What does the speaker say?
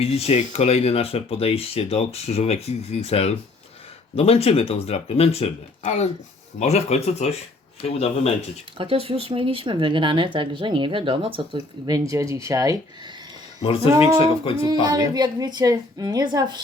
Widzicie kolejne nasze podejście do krzyżówek XXL. No męczymy tą zdrapkę, męczymy, ale może w końcu coś się uda wymęczyć. Chociaż już mieliśmy wygrane, także nie wiadomo, co tu będzie dzisiaj. Może coś większego w końcu wpadnie. Ale jak wiecie, nie zawsze.